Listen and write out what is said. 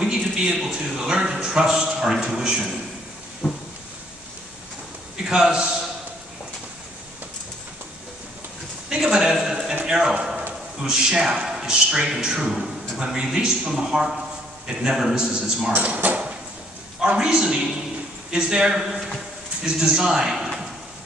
We need to be able to learn to trust our intuition. Because think of it as an arrow whose shaft is straight and true, and when released from the heart, it never misses its mark. Our reasoning is designed.